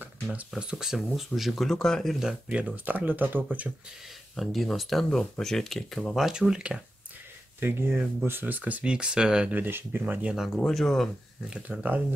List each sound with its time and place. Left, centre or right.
0.0 s a sound: right
0.6 s speech: centre
0.9 s speech: centre
2.1 s speech: centre
2.6 s speech: right
4.4 s speech: centre
6.5 s speech: centre
7.6 s speech: right
8.3 s speech: right
8.9 s speech: centre
9.7 s speech: right
10.3 s speech: centre
10.7 s speech: centre
11.7 s speech: right